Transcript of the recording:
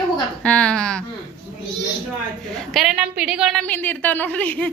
ಹಾ ಹಾ ಕರೆ ನಮ್ಮ ಪಿಡಿಗಳು ನಮ್ಮ ಹಿಂದೆ ಇರ್ತಾವ ನೋಡ್ರಿ.